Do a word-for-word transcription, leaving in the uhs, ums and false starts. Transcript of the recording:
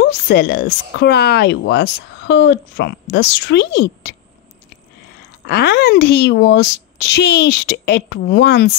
Seller's cry was heard from the street, and he was changed at once.